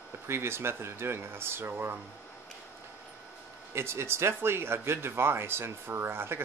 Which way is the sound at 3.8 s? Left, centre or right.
Right.